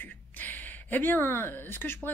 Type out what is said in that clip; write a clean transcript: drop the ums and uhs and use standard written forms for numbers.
Eh bien, ce que je pourrais